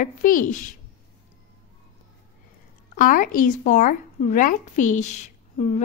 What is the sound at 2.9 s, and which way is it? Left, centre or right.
Speech, left.